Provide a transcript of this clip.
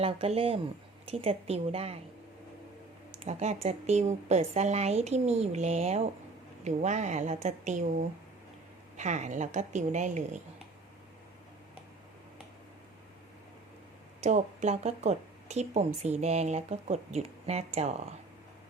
เราก็เริ่มที่จะติวได้ เราก็อาจจะติวเปิดสไลด์ที่มีอยู่แล้ว หรือว่าเราจะติว ผ่านเราก็ติวได้เลย จบเราก็กดที่ปุ่มสีแดงแล้วก็กดหยุดหน้าจอ